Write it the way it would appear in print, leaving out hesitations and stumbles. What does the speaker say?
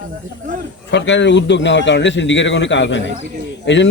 সরকারের উদ্যোগ নেওয়ার কারণে সিন্ডিকেটের কোনো কাজ হয় নাই। এই জন্য।